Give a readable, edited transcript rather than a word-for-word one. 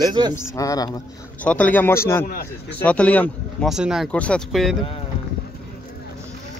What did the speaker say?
Ha, rahmat. Sotilgan mashinani ko'rsatib qo'yaylik.